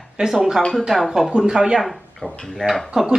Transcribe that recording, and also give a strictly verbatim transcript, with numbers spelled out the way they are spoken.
ไปส่งเขาคือเก่าขอบคุณเขายัง ขอบคุณแล้ว ขอบคุณ